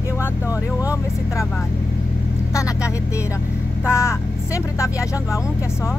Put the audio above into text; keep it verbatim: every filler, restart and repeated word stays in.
Eu adoro, eu amo esse trabalho. Tá na carreteira, tá, sempre tá viajando a um que é só.